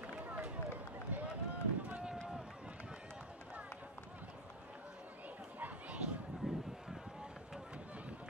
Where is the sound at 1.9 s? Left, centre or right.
Right.